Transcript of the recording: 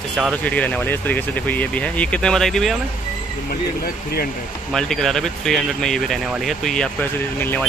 चारों सीट की रहने वाली है इस तरीके से। देखो ये भी है, ये कितने बताई थी भैया हमें? Multi colour 300। Multi colour अभी 300 में ये भी रहने वाली है। तो ये आपको ऐसे मिलने वाली।